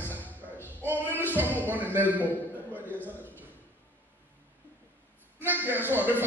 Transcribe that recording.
Ɔmo ne sɛ ɔmo bɔ ne next ball. Na kɛɛ sɛ ɔde fa.